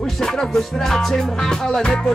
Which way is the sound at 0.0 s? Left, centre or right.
Centre.